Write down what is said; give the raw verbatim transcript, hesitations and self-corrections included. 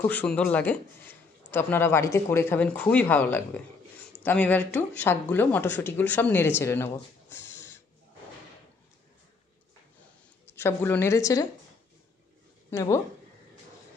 খুব সুন্দর লাগে। তো আপনারা বাড়িতে করে খাবেন, খুবই ভালো লাগবে। তো আমি এবার একটু শাকগুলো, মটরশুঁটিগুলো সব নেড়ে চেড়ে নেব। সবগুলো নেড়ে চেড়ে নেব।